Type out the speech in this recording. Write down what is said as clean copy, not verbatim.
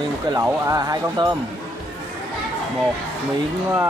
Một cái lẩu, hai con tôm, một miếng.